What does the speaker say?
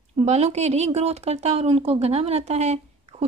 बालों के रीग्रोथ करता है और उनको घना बनाता है।